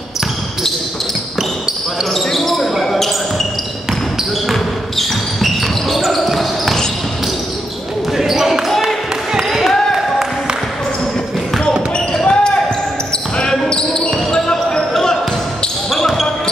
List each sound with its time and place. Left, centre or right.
2.1 s basketball bounce: centre
4.5 s basketball bounce: centre
8.2 s basketball bounce: centre
11.9 s basketball bounce: left